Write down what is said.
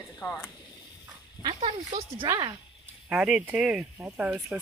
It's a car. I thought it was supposed to drive. I did too. I thought it was supposed